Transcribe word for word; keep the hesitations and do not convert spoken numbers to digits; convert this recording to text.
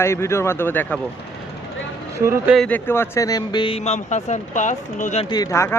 এই ভিডিওর মাধ্যমে দেখাবো। শুরুতেই দেখতে পাচ্ছেন এমবি ইমাম হাসান পাস নৌযানটি ঢাকা।